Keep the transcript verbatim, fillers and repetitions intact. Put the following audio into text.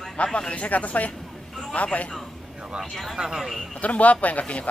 Maaf Pak, kaki saya ke atas Pak ya. Maaf Pak ya. Nggak apa-apa. Aturan bapak yang kakinya ke